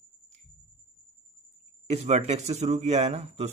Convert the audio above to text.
इस वर्टेक्स से शुरू किया है ना, तो।